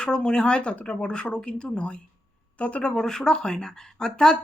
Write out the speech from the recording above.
সড়ো মনে হয় ততটা বড় সড়ো কিন্তু নয়, ততটা বড় সড়ো হয় না। অর্থাৎ।